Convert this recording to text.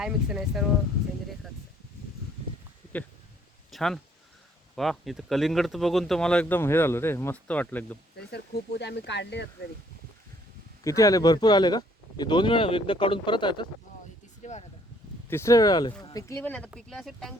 काय मिक्स नाही, सर्व सेंद्रिय खत सर. ठीक आहे, छान. वा, इथं कलिंगड तर बघून तर मला एकदम हे झालं रे, मस्त वाटलं एकदम. तरी सर खूप होते, आम्ही काढले जात तरी. किती आले? भरपूर आले का? हे दोन वेळा, एकदा काढून परत आहे? हो, ही तिसरी वार आता. तिसऱ्या वेळा आले. हो, पिकली पण आता, पिकले असे टँक.